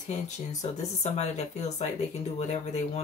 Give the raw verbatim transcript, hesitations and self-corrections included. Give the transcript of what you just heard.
Attention. So this is somebody that feels like they can do whatever they want.